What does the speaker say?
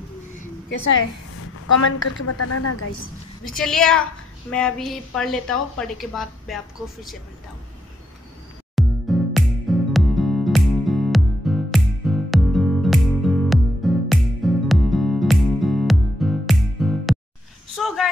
कैसा है कमेंट करके बताना ना गाइस। चलिए मैं अभी पढ़ लेता हूँ, पढ़ने के बाद मैं आपको फिर से मिलता हूँ।